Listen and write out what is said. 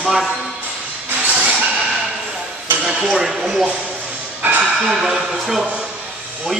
Come on. Take that core in. One more. Keep going, brother. Let's go. All